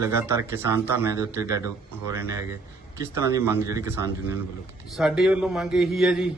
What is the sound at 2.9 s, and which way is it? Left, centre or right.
Speech, centre.